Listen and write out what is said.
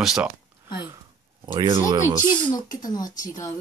ました。はい。ありがとうございます。最後にチーズ乗っけたのは違う。